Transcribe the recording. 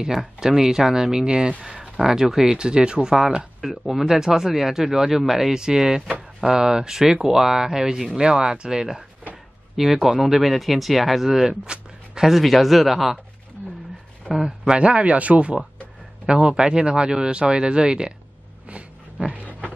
一下，整理一下呢，明天啊就可以直接出发了。我们在超市里啊，最主要就买了一些水果啊，还有饮料啊之类的。因为广东这边的天气啊，还是比较热的哈。晚上还比较舒服，然后白天的话就是稍微的热一点。哎。